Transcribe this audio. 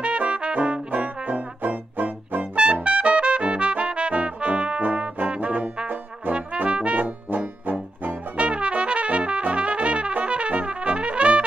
(no speech)